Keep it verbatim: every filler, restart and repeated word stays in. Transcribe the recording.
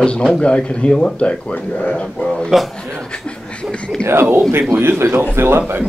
An old guy can heal up that quick. Yeah, well, Yeah. Yeah, old people usually don't fill up that.